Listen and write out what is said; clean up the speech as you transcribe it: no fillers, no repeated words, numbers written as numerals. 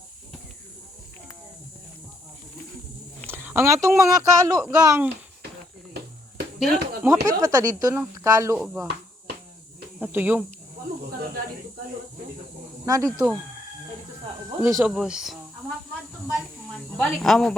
Ang atong mga kalo gang. Di, muhapit pa ta dito no. Kalo ba? Natuyom. Na dito. Hindi sa ubos. Balik. Amo.